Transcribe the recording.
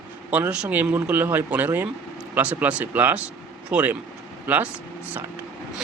15-র সঙ্গে এম গুণ করলে হয় 15 এম, প্লাসে প্লাসে plus 4 M plus 60।